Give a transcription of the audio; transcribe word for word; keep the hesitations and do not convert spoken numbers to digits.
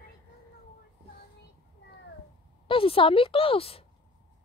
Das ist Samichlaus.